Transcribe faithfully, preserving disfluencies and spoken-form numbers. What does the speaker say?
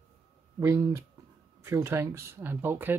Wings, fuel tanks and bulkhead.